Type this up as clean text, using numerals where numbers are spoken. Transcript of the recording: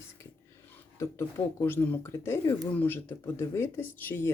Тобто по кожному критерію ви можете подивитись, чи є.